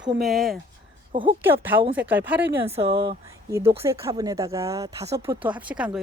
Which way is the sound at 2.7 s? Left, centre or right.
Right.